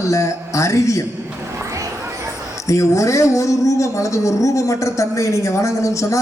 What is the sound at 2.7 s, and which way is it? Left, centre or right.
A woman's voice, left.